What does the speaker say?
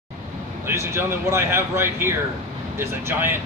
Ladies and gentlemen, what I have right here is a giant